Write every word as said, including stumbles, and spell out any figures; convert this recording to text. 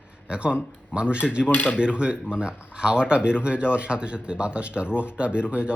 এখন মানুষের জীবনটা বের হয়ে, মানে হাওয়াটা বের হয়ে যাওয়ার সাথে সাথে, বাতাসটা, রোহটা বের হয়ে যাওয়ার।